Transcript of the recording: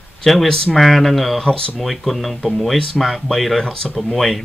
អញ្ចឹងវាស្មើនឹង61គុណនឹង6ស្មើ366។